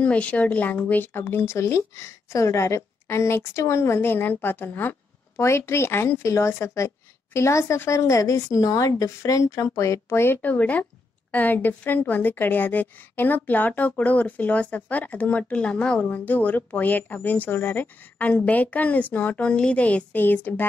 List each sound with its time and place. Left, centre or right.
0.0 s a woman's voice: centre